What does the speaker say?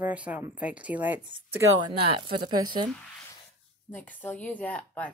Some fake tea lights to go in that for the person. They can still use that, but.